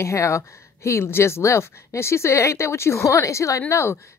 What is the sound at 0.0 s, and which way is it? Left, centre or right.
A woman's voice, left.